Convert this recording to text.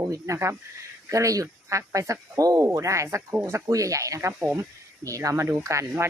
วิดนะครับ ก็เลยหยุดพักไปสักครู่ได้สักครู่สักครู่ใหญ่ๆนะครับ ผมนี่เรามาดูกันว่า